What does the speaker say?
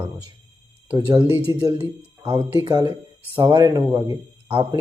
છે. તો જલ્દીથી જલ્દી આવતીકાલે સવારે 9 વાગે આપણી.